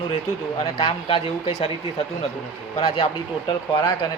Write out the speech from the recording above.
રહેતું હતું અને કામકાજ એવું કંઈ શરીરથી થતું નહોતું, પણ આજે આપણી ટોટલ ખોરાક અને